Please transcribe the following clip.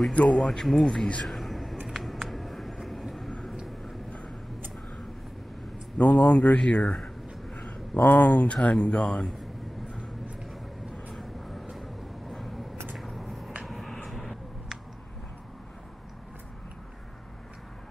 We go watch movies. No longer here. Long time gone.